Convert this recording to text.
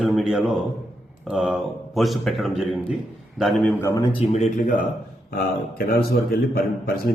మీడియాలో పోస్ట్ పెట్టడం జరిగింది. దాన్ని మేము గమనించి ఇమీడియట్లీగా కెనాల్స్ వరకు వెళ్ళి పరిశీలించడం.